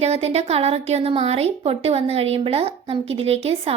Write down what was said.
ജീരകത്തിന്റെ കളറൊക്കെ ഒന്ന് മാറി പൊട്ടി വന്നു കഴിയുമ്പോൾ നമുക്കിതിലേക്ക്